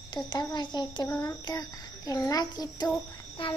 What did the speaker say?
Tuta pasti tu.